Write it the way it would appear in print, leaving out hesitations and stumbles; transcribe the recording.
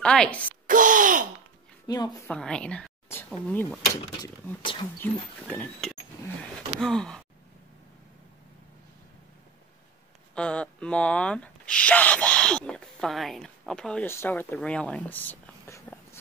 Ice. Go! You know, fine. Tell me what to do. I'll tell you what you're gonna do. Mom? Shovel! Yeah, fine. I'll probably just start with the railings. Oh, crap.